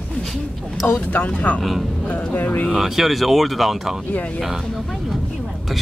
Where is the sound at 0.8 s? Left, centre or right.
Left.